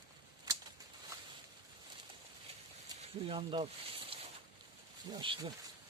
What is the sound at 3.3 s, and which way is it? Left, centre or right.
Speech, centre.